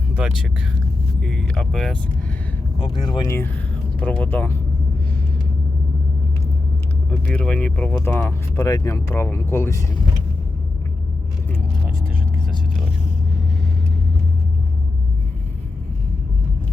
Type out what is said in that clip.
Датчик і АБС, обірвані провода. Обірвані провода в передньому правому колесі. Ну, бачите, жидкість засвітилася.